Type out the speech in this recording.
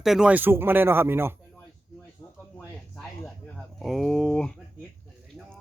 แต่หน่วยสุกมาเลยเนาะครับนี่เนาะ แต่หน่วยสุกกับหน่วยสายเลือดนะครับ โอ้ มันติดกันเลยเนาะ